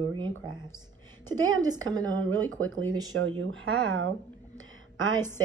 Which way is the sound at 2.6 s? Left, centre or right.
Right.